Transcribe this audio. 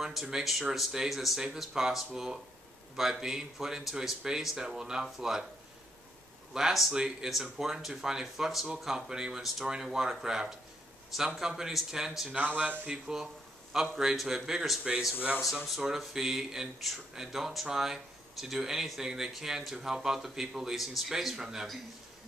To make sure it stays as safe as possible by being put into a space that will not flood. Lastly, it's important to find a flexible company when storing a watercraft. Some companies tend to not let people upgrade to a bigger space without some sort of fee and don't try to do anything they can to help out the people leasing space from them.